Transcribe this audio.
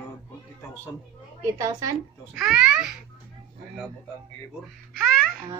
8,000. 8,000? 8,000. Ha? May labot ang labor. Ah.